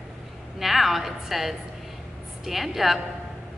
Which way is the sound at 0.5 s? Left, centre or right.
Centre.